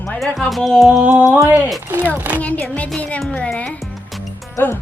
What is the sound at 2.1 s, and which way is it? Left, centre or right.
Speech, right.